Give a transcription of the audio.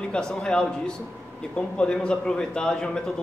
Aplicação real disso e como podemos aproveitar de uma metodologia.